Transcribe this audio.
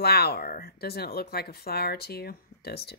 Flower. Doesn't it look like a flower to you? It does to